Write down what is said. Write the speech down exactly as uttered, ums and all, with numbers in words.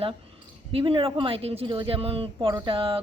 বিভিন্ন রকম আইটেম ছিল, যেমন পরোটা।